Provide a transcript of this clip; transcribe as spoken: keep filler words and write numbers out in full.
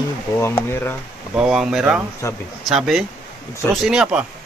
Bawang merah, bawang merah, cabai. Cabai. Terus ini apa?